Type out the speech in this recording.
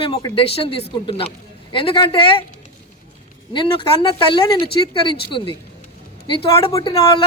మేము ఒక డెసిషన్ తీసుకుంటున్నాం. ఎందుకంటే నిన్ను కన్న తల్లే నిన్ను చీత్కరించుకుంది. నీ తోడబుట్టిన వాళ్ళ.